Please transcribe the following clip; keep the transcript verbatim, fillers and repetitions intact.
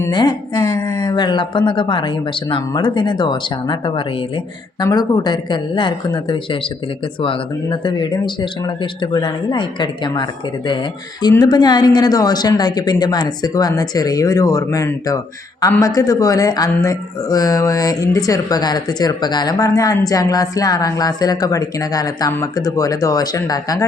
പിന്നെ വെള്ളപ്പം എന്നൊക്കെ പറയും, പക്ഷെ നമ്മളിതിനെ ദോശ എന്നാട്ടോ പറയൽ. നമ്മൾ കൂട്ടുകാർക്ക് എല്ലാവർക്കും ഇന്നത്തെ വിശേഷത്തിലേക്ക് സ്വാഗതം. ഇന്നത്തെ വീഡിയോ വിശേഷങ്ങളൊക്കെ ഇഷ്ടപ്പെടുകയാണെങ്കിൽ ലൈക്ക് അടിക്കാൻ മറക്കരുതേ. ഇന്നിപ്പോൾ ഞാനിങ്ങനെ ദോശ ഉണ്ടാക്കിയപ്പോൾ എന്റെ മനസ്സിലേക്ക് വന്ന ചെറിയൊരു ഓർമ്മയാണ് കേട്ടോ. അമ്മക്ക് ഇതുപോലെ അന്ന് എന്റെ ചെറുപ്പകാലത്ത്, ചെറുപ്പകാലം പറഞ്ഞാൽ അഞ്ചാം ക്ലാസ്സിൽ ആറാം ക്ലാസ്സിലൊക്കെ പഠിക്കുന്ന കാലത്ത് അമ്മക്ക് ഇതുപോലെ ദോശ ഉണ്ടാക്കാൻ.